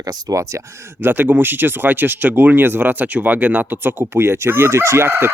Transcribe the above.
Taka sytuacja. Dlatego musicie, słuchajcie, szczególnie zwracać uwagę na to, co kupujecie, wiedzieć, jak te